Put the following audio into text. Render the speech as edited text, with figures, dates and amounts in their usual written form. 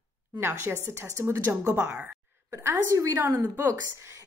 Now she has to test him with a Jumgulbar. But as you read on in the books,